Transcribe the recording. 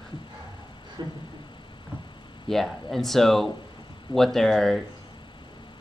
Yeah, and so what they're